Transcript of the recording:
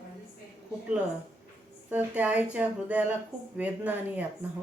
खुपलं तर त्या आईच्या हृदयाला खूप वेदना आणि यातना होत.